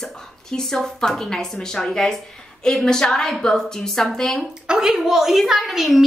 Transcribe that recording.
He's so fucking nice to Michelle, you guys. If Michelle and I both do something. Okay, well, he's not gonna be